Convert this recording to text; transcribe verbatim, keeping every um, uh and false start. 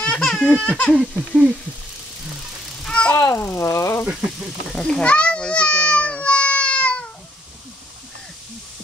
Oh. Okay, what is he doing now?